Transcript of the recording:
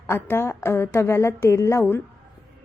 आता तव्याला तेल लावून.